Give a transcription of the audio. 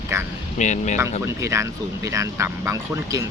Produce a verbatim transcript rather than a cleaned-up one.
กัน แม่นแม่น บาง ครับ คนเพดานสูงเพดานต่ำบางคนเก่ง